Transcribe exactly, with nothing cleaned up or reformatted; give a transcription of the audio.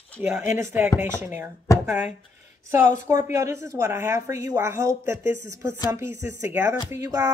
Yeah, and it's stagnation there, okay? So, Scorpio, this is what I have for you. I hope that this has put some pieces together for you guys.